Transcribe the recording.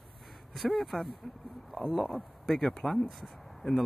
They seem to have had a lot of bigger plants in the